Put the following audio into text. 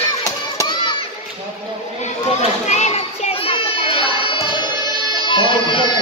Shot clock 8 seconds. 5 seconds.